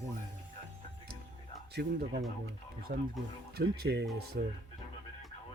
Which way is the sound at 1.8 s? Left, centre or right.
Right.